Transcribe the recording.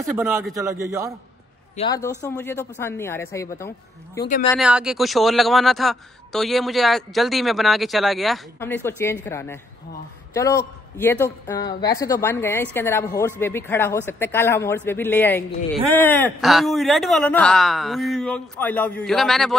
ऐसे बना के चला गया यार। यार दोस्तों मुझे तो पसंद नहीं आ रहा, सही बताऊं, क्योंकि मैंने आगे कुछ और लगवाना था तो ये मुझे जल्दी में बना के चला गया। हमने इसको चेंज कराना है। हाँ। चलो ये तो वैसे तो बन गए हैं, इसके अंदर अब हॉर्स बेबी खड़ा हो सकता है। कल हम हॉर्स बेबी ले आएंगे। हाँ। रेड वाला ना? हाँ। I love you. क्योंकि मैंने।